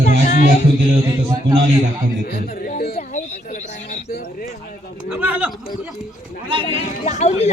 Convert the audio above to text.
राजने दाखवून दिलं होतं तसं कुणालाही दाखवून देतो. लावली.